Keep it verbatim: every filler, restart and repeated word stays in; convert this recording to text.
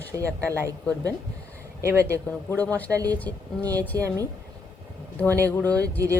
অবশ্যই একটা লাইক করবেন। এবার দেখুন, গুঁড়ো মশলা নিয়েছি নিয়েছি আমি ধনে গুঁড়ো, জিরে।